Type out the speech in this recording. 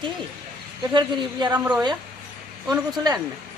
ते फिर गरीब बचैरा मरोएआ, उन्न कुत्थूं लैने न?